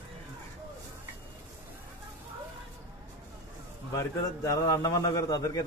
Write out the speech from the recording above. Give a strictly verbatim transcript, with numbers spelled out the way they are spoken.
বাড়িতে যারা রান্না বান্না করে তাদেরকে।